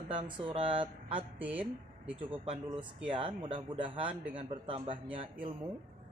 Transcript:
Tentang surat At-Tin dicukupkan dulu sekian. Mudah-mudahan dengan bertambahnya ilmu,